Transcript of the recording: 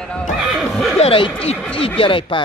Gyere itt, gyere egy pár.